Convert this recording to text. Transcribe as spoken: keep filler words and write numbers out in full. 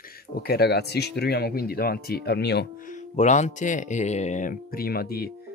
Ok ragazzi, ci troviamo quindi davanti al mio volante e prima di